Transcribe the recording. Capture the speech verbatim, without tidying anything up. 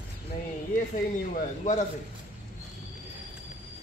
नहीं, ये सही नहीं हुआ है, दोबारा से।